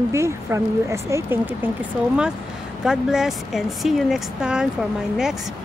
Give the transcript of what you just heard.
From USA. Thank you so much. God bless and see you next time for my next.